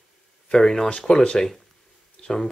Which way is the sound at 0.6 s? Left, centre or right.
Centre.